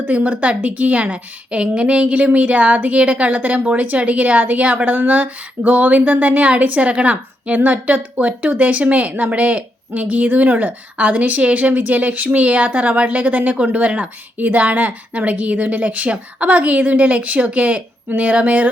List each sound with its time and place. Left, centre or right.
0.1 s a woman's voice: right